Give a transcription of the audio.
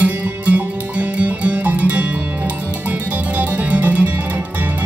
(no speech)